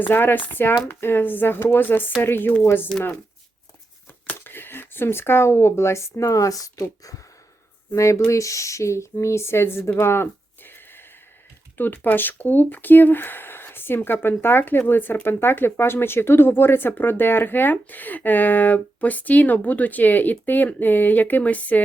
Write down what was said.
Зараз ця загроза серйозна. Сумська область, наступ. Найближчий місяць-два. Тут паж кубків, сімка пентаклів, лицар пентаклів, паж мечів. Тут говориться про ДРГ. Постійно будуть іти якимись.